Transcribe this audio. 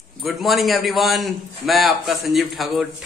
Good morning everyone, मैं आपका संजीव ठाकुर।